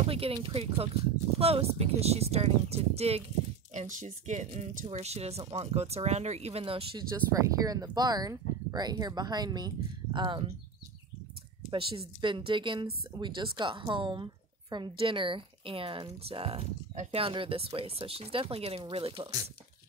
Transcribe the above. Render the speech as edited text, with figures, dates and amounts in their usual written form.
Getting pretty close because she's starting to dig and she's getting to where she doesn't want goats around her, even though she's just right here in the barn, right here behind me. But she's been digging. We just got home from dinner and I found her this way, so she's definitely getting really close.